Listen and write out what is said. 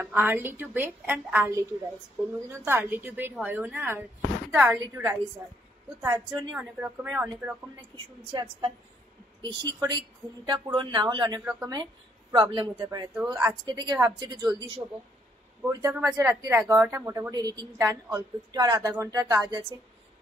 Early to bed and early to rise. কোনোদিনও তো early to bed হয়ও না, আর কিন্তু early to rise হয়। তো তার জন্যে অনেক রকমের অনেক রকম নাকি শুনছি আজকাল বেশি করে ঘুমটা পূরণ না হলে অনেক রকমের প্রবলেম হতে পারে। তো আজকে থেকে ভাবছি একটু জলদি শোবো। ঘড়িতে এখন বাজে রাত্রির 11টা, মোটামুটি এডিটিং ডান, অল্প একটু আর আধা ঘন্টার কাজ আছে।